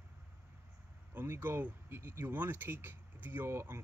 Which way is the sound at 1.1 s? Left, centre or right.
Right.